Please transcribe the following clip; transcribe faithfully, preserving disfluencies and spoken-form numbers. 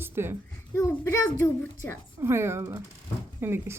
Yox, biraz yobudcaz. Hay Allah. Yəni.